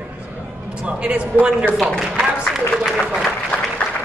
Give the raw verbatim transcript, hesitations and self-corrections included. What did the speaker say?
It is wonderful, absolutely wonderful.